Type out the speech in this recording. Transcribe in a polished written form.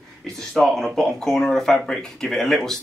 is to start on the bottom corner of the fabric, give it a little